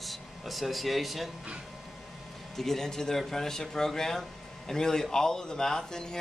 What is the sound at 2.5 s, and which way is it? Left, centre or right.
Speech, centre.